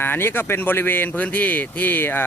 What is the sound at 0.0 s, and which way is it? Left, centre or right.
Speech, left.